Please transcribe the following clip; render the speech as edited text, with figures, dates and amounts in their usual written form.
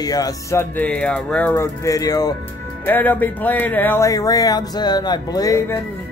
Sunday Railroad video. And they'll be playing the LA Rams, and I believe in